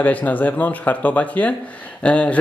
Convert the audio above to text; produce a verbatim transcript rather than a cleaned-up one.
Na zewnątrz, hartować je,